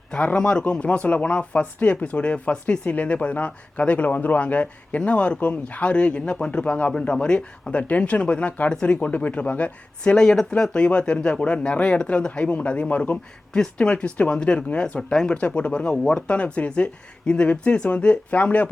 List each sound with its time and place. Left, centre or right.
0.1 s speech: centre
15.1 s speech: centre
15.4 s speech: centre